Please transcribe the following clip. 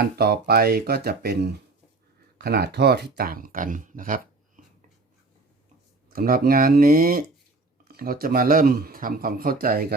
อันต่อไปก็จะเป็น ขนาดท่อที่ต่างกันนะครับ สำหรับงานนี้ เราจะมาเริ่มทำความเข้าใจกัน